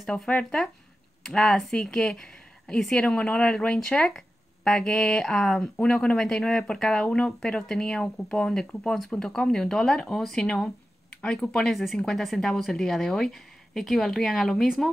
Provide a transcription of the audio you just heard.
Esta oferta. Así que hicieron honor al rain check. Pagué 1.99 por cada uno, pero tenía un cupón de coupons.com de $1, o si no, hay cupones de 50 centavos el día de hoy. Equivaldrían a lo mismo.